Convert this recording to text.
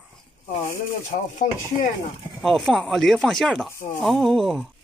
啊，那个草放线了。哦，里头放线的。哦。